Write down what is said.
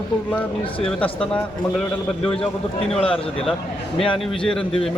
मी सेवेत असताना मंगळवेढ्याला बदली व्हायच्या अगोदर 3 वेळा अर्ज दिला. मी आणि विजय रणदिवे.